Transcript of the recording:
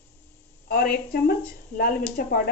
और 1 चम्मच लाल मिर्चा पाउडर।